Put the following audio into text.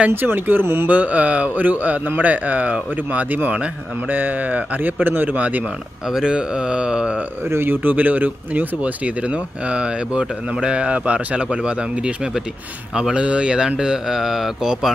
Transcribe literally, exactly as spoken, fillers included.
അഞ്ച് മണിക്കൂർ മുമ്പ് ഒരു നമ്മുടെ ഒരു മാധ്യമമാണ്, നമ്മുടെ അറിയപ്പെടുന്ന ഒരു മാധ്യമമാണ്. അവർ ഒരു യൂട്യൂബിൽ ഒരു ന്യൂസ് പോസ്റ്റ് ചെയ്തിരുന്നു എബൌട്ട് നമ്മുടെ പാറശാല കൊലപാതകം ഗ്രീഷ്മയെ പറ്റി. അവൾ ഏതാണ്ട് കോപ്പാണ്.